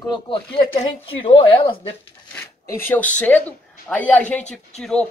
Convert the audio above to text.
Colocou aqui, é que a gente tirou elas, encheu cedo, aí a gente tirou.